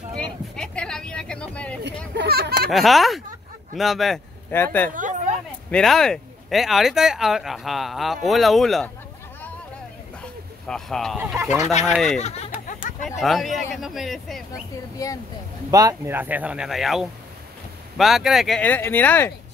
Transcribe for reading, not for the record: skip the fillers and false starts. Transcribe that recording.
Esta es la vida que nos merecemos. Ajá. No, ve, este. Mira, ve. Ahorita, ajá, hola, hola. Ajá. ¿Qué onda ahí? Esta es la vida que nos merecemos. Los sirvientes. Va, mira, César, ¿dónde anda ya, vos? Va a creer que, mira, ve.